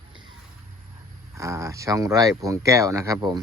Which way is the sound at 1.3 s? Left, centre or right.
Centre.